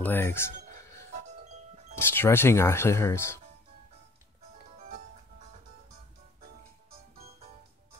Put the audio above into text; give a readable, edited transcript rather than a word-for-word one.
Legs. Stretching actually hurts.